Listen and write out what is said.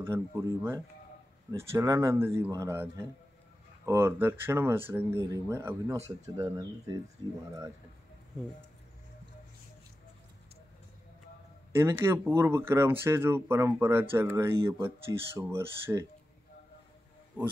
गोवर्धनपुरी में निश्चलानंद जी महाराज हैं और दक्षिण में श्रृंगेरी में अभिनव सच्चिदानंद तीर्थ जी महाराज हैं। इनके पूर्व क्रम से जो परंपरा चल रही है 2500 वर्ष से,